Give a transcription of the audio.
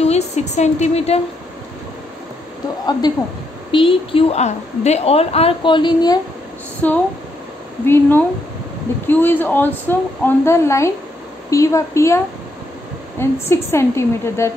Is 6 centimeter. तो अब देखो PQR, they all are collinear, so we know the Q is also on the line PR and 6 centimeter. That